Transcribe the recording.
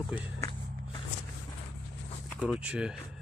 Коротше.